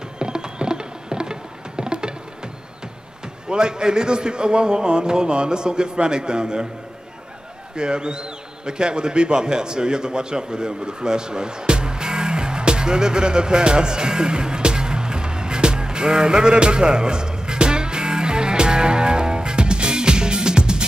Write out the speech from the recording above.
Well, like, hey, leave those people. Oh, well, hold on, hold on. Let's don't get frantic down there. Yeah, the cat with the bebop hat, sir. You have to watch out for them with the flashlights. They're living in the past. They're living in the past.